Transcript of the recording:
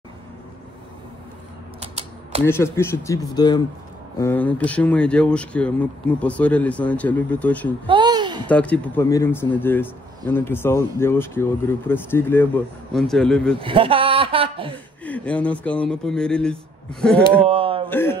Мне сейчас пишет тип в ДМ, напиши моей девушке, мы поссорились, она тебя любит очень. Так, типа, помиримся, надеюсь. Я написал девушке, его говорю, прости Глеба, он тебя любит. И она сказала, мы помирились. Ой, бля.